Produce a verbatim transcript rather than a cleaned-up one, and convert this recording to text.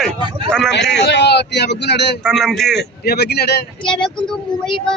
তার নাম কি? তার নাম কি?